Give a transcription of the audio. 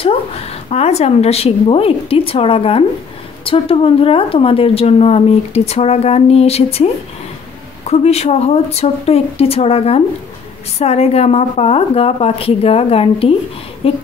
আজ আমরা শিখব একটি ছড়া গান। ছোট্ট বন্ধুরা, তোমাদের জন্য আমি একটি ছড়া গান নিয়ে এসেছি। খুবই সহজ ছোট্ট একটি ছড়া গান, সারে গামা পা গা পাখি গা গানটি।